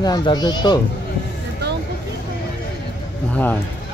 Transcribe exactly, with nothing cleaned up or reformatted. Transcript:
Andar de todo. De todo un poquito. Ajá.